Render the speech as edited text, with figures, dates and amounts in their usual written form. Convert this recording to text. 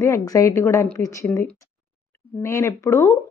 Excite కూడా అనిపించింది. నేను ఎప్పుడూ.